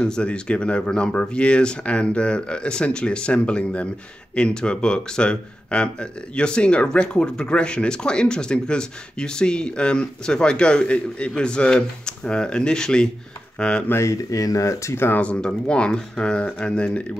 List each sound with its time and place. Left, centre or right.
0.0 s speech: centre
14.0 s speech: left
15.1 s speech: left